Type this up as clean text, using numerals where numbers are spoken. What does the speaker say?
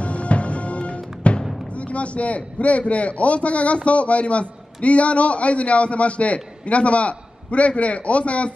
続きまして、フレフレ大阪ガスと参ります。リーダーの合図に合わせまして、皆様、フレフレ大阪ガス。